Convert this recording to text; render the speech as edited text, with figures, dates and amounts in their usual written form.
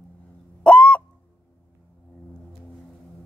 (no speech)